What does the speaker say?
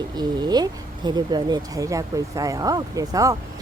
이 대로변에 자리 잡고 있어요. 그래서